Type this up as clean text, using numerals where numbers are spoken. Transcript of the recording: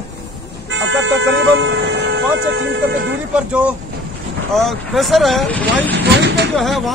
आपका तकरीबन 5 किलोमीटर की दूरी पर जो प्रेशर है वहीं पे जो है।